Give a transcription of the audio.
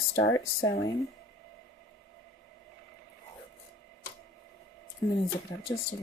Start sewing. I'm going to zip it up just a